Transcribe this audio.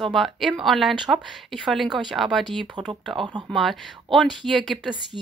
Sommer im Online-Shop. Ich verlinke euch aber die Produkte auch nochmal. Und hier gibt es